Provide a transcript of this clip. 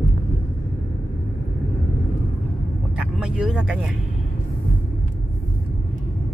Thẳm ở dưới đó cả nhà.